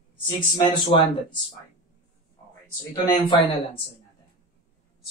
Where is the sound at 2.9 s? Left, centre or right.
Centre.